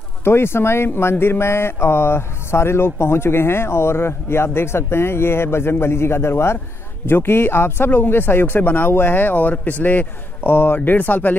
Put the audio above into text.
तो इस समय मंदिर में सारे लोग पहुंच चुके हैं और ये आप देख सकते हैं, ये है बजरंगबली जी का दरबार, जो कि आप सब लोगों के सहयोग से बना हुआ है और पिछले 1.5 साल पहले।